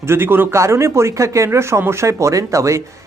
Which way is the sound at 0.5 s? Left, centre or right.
Right.